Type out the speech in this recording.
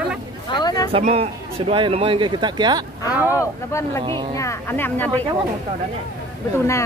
Sama seduai nama yang kita kia? Au, laban lagi nya anak menyadi ku. Betunang.